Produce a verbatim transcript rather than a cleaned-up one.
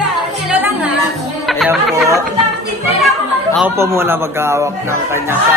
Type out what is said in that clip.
Ayan po. Ako po muna maghahawak ng kanyang.